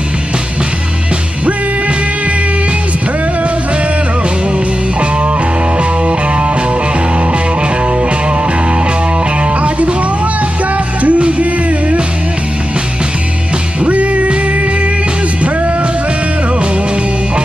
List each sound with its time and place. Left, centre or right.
9.6 s music: right
11.0 s music: right
13.8 s music: right